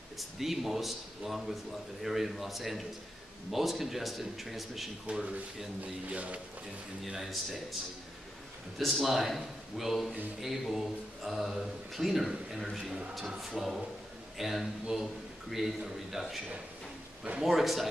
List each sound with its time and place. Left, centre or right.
0.2 s speech: centre
5.1 s speech: centre
7.1 s speech: centre
8.7 s speech: centre
17.4 s speech: centre